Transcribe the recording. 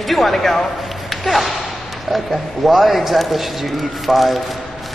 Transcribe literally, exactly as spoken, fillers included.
You do want to go, go. Okay. Why exactly should you eat five?